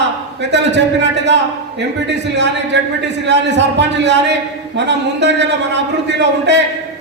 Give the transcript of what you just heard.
పెద్దలు చెప్పినట్టుగా ఎంపీటీసీలు కానీ, జెడ్పీటీసీలు కానీ, సర్పంచ్లు కానీ మనం ముందంజలో మన అభివృద్ధిలో ఉంటే.